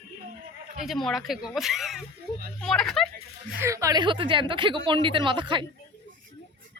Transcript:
এই যে মরা খেকো, মরা খায়। আরে হতো জ্যান্ত খেকো, পণ্ডিতের মাথা খায়।